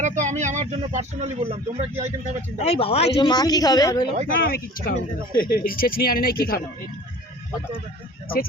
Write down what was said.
তো আমি আমার জন্য পার্সোনালি বললাম, তোমরা কি আইটেম খাবে চিন্তা। এই বাবা, ওই যে মা কি খাবে? না, আমি কিচ্ছু খাবো না। এই ছেঁচনি আনি নাই, কি খাবো?